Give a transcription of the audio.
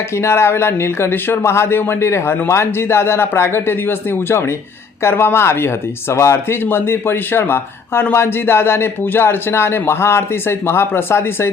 કિનારે આવેલા નીલકંઠેશ્વર મહાદેવ મંદિરે હનુમાનજી દાદાના પ્રાગટ્ય દિવસની ઉજવણી કરવામાં આવી હતી. સવારથી જ મંદિર પરિસરમાં હનુમાનજી દાદાને પૂજા અર્ચના અને મહાઆરતી સહિત મહાપ્રસાદી સહિત.